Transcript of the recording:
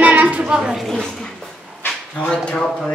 Un altro po' artista. No, è troppo.